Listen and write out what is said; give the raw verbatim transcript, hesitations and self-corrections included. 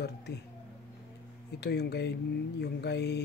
Ito yung kay yung kay.